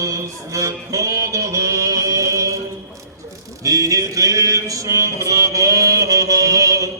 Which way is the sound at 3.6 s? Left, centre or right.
Right.